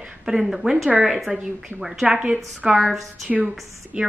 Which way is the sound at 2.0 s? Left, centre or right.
Right.